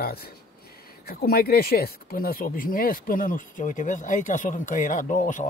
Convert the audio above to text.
Și acum mai greșesc, până se obișnuiesc, până nu știu ce. Uite, vezi, aici s-au încăierat două sau.